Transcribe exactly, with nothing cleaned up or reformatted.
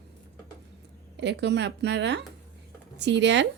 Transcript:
এরকম আপনারা চিড়ার।